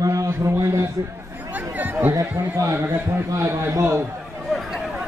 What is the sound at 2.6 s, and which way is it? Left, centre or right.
A man's voice, right.